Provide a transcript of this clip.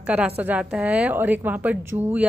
का रास्ता जाता है और एक वहाँ पर जू या।